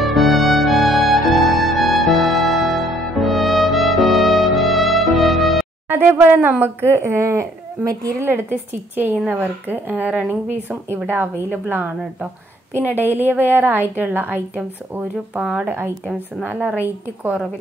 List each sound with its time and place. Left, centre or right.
0.0 s music: centre
5.9 s speech: right
7.9 s a woman's voice: right
8.2 s a woman's voice: right
16.4 s speech: right